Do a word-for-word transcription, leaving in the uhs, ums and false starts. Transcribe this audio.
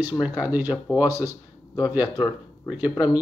Esse mercado aí de apostas do Aviator, porque para mim.